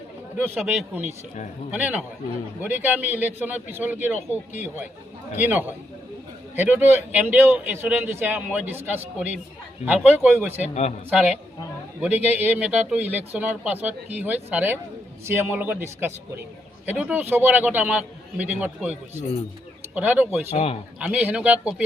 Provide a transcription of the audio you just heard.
এইটো চবেই শুনিছে, হয়নে নহয়? গতিকে আমি ইলেকশ্যনৰ পিছলৈকে ৰখোঁ, কি হয় কি নহয়। সেইটোতো MDও এচুৰেঞ্চ দিছে, মই ডিছকাছ কৰিম, ভালকৈ কৈ গৈছে ছাৰে। গতিকে এই মেটাৰটো ইলেকশ্যনৰ পাছত কি হয় ছাৰে CMৰ লগত ডিছকাছ কৰিম, সেইটোতো চবৰ আগত আমাক মিটিঙত কৈ গৈছে। কথাটো কৈছোঁ, আমি সেনেকুৱা কপি।